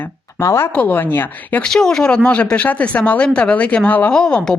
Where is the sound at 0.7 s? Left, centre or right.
Left.